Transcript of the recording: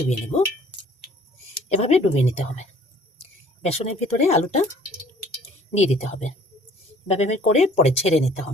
ডুবিয়ে নেব। এভাবে ডুবিয়ে নিতে হবে। বেসনের ভিতরে আলুটা দিয়ে দিতে হবে। এভাবে করে পরে ছেড়ে নিতে হবে।